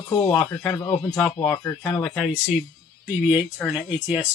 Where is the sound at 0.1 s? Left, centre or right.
Centre.